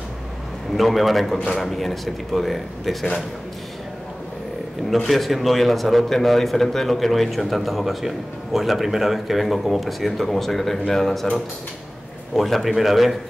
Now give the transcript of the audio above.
No me van a encontrar a mí en ese tipo de escenario. No estoy haciendo hoy en Lanzarote nada diferente de lo que no he hecho en tantas ocasiones. O es la primera vez que vengo como presidente o como secretario general de Lanzarote. O es la primera vez.